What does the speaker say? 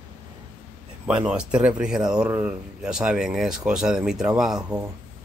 Bueno, este refrigerador, ya saben, es cosa de mi trabajo.